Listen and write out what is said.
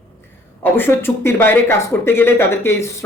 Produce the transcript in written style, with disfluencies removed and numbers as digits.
অবশ্যই চুক্তির বাইরে কাজ করতে গেলে তাদেরকে এই